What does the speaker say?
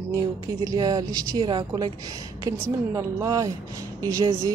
وكيدير لي الاشتراك و like، كنتمنى الله يجازي.